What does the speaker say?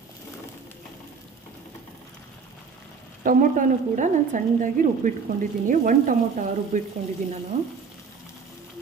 ಟೊಮೊಟೊನು ಕೂಡ ನಾನು ಸಣ್ಣದಾಗಿ ರುಬ್ಬಿಟ್ಕೊಂಡಿದ್ದೀನಿ. ಒಂದು ಟೊಮೊಟೊ ರುಬ್ಬಿಟ್ಕೊಂಡಿದ್ದೀನಿ ನಾನು.